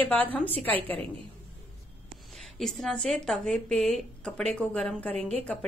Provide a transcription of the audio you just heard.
बाद हम सिकाई करेंगे। इस तरह से तवे पे कपड़े को गर्म करेंगे। कपड़े।